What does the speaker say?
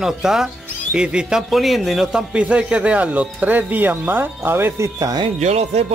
No está. Y si están poniendo y no están pisados, hay que dejarlo 3 días más a ver si está, ¿eh? Yo lo sé.